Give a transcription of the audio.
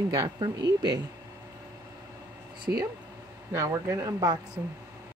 Got from eBay. See them? Now we're going to unbox them.